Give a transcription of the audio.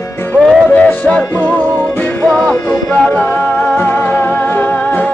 Vou deixar tudo e volto pra lá.